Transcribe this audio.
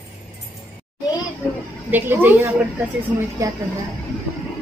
देख लीजिए यहाँ पर कशिश मोहित क्या कर रहा है।